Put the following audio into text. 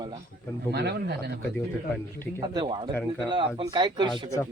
पण बघूया आता कधी होते फायनल, ठीक आहे. कारण का आपण काय करू आजचा.